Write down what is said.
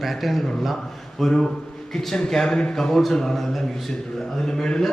പാറ്റേണിലുള്ള ഒരു kitchen cabinet കബോർഡ്സുകളാണ് എല്ലാം use ചെയ്തിട്ടുള്ളത്. അതിന്റെ മേളിൽ.